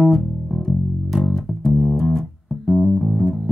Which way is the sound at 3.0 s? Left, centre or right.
Centre.